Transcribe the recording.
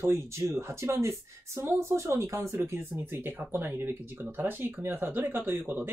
問い18番です。スモン訴訟に関する記述について、括弧内にいるべき軸の正しい組み合わせはどれかということで、